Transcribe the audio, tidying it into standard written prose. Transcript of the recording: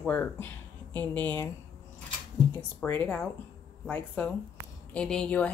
Work, and then you can spread it out like so, and then you'll